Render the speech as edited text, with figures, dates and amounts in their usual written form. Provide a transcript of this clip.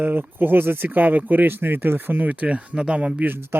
Кого зацікавить коричневий, телефонуйте, надам вам більш детально.